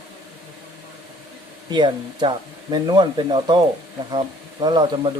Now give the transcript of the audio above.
เปลี่ยนจาก manual เป็น auto นะครับ แล้วเราจะมาดู